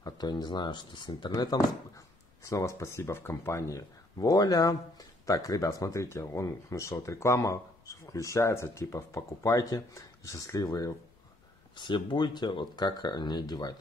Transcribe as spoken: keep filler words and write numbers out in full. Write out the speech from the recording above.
А то я не знаю, что с интернетом. Снова спасибо в компании Воля. Так, ребят, смотрите, он, ну что, вот реклама включается, типа покупайте, счастливые все будете, вот как они одевают.